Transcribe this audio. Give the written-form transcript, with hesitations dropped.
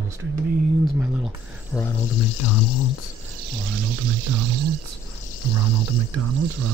String beans, my little Ronald McDonald's, Ronald McDonald's, Ronald McDonald's,